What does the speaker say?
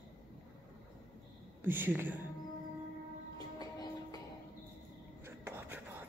पीछे क्या है? अरे बाप रे बाप।